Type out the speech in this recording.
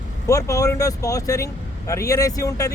Four power windows, power steering, rear AC ఉంటుంది.